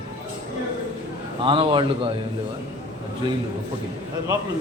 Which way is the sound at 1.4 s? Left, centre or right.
Centre.